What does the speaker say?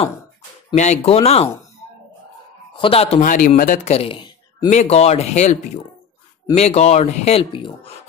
May I go now? खुदा तुम्हारी मदद करे। May God help you. May God help you.